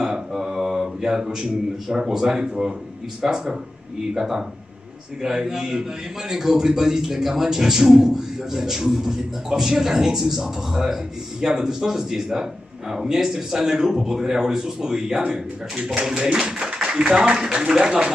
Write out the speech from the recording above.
Я очень широко занят и в сказках, и кота сыграю, и маленького предводителя Команчи. Я чую, блин, вообще корицы запах. Яна, ты же тоже здесь, да? У меня есть официальная группа благодаря Оле Сусловой и Яне. Я хочу ее поблагодарить. И там регулярно.